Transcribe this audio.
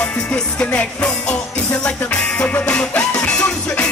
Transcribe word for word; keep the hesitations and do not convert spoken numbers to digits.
To disconnect from all intellect and let the rhythm affect. Soon as you're in.